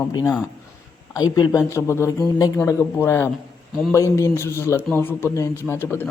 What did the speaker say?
அப்படின்னா, ஐபிஎல் மேட்சை பொறுத்த வரைக்கும் இன்றைக்கி நடக்க போகிற Mumbai Indians vs Lucknow super Giants மேட்சை பற்றின.